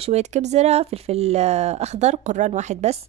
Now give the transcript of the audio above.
شوية كزبرة، فلفل أخضر قران واحد بس.